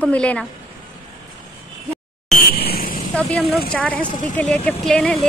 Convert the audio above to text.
को मिले ना। तो अभी हम लोग जा रहे हैं सभी के लिए गिफ्ट लेने।